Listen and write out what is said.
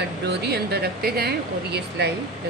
डोरी अंदर रखते जाएं और ये सिलाई।